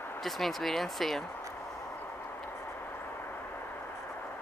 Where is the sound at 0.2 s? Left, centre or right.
Centre.